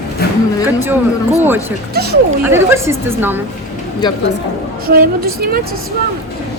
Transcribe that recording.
Ну, Котик. Ти що? А ти не хочеш сісти з нами? Дякую. Що, я буду зніматися з вами?